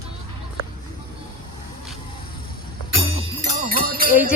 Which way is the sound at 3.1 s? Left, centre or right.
Right.